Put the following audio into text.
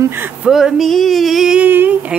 For me.